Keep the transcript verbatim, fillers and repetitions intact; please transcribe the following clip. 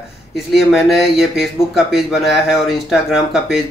इसलिए मैंने ये फेसबुक का पेज बनाया है और इंस्टाग्राम का पेज।